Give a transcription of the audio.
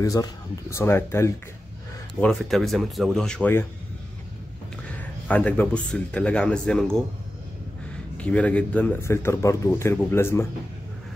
فريزر صانع التلج. غرف التبريد زي ما انتوا زودوها شوية. عندك بقى بص التلاجة عامله إزاي من جوه، كبيرة جدا. فلتر برضو تربو بلازما.